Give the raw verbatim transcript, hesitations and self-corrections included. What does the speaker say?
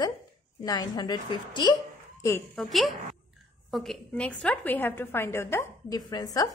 nine hundred fifty-eight. Okay. Okay, next what we have to find out the difference of.